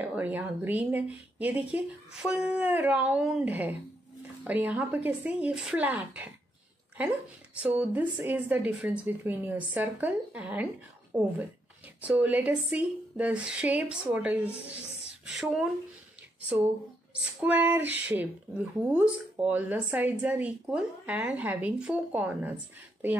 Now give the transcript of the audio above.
और यहाँ ग्रीन है। ये देखिए फुल राउंड है और यहाँ पर कैसे ये फ्लैट है, है ना। So this is the difference between your circle and oval. So let us see the shapes what is shown. So square shape whose all the sides are equal and having four corners. तो यहाँ।